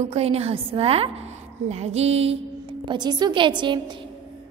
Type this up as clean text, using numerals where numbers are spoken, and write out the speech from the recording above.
કહીને હસવા લાગી. પછી શું કહે છે?